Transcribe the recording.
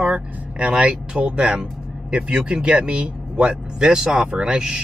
And I told them, if you can get me what this offer, and I